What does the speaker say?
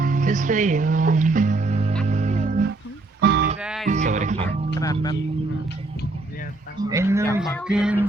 Just play on. ไม่ได้ สวัสดีครับ ขนาดนั้น I know you've been.